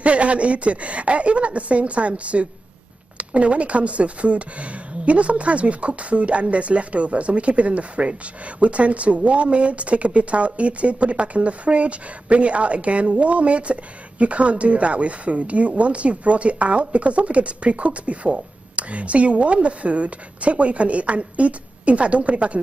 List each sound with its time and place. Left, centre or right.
0.0 s speech: right